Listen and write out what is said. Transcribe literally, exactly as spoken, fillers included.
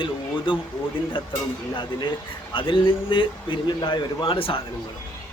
ഊതും ഊതിന്റെ അത്തറും പിന്നെ അതിന് അതിൽ നിന്ന് പിരിഞ്ഞുണ്ടായ ഒരുപാട് സാധനങ്ങളും.